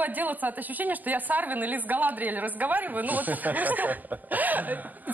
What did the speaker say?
Отделаться от ощущения, что я с Арвен или с Галадриэль разговариваю. Ну вот.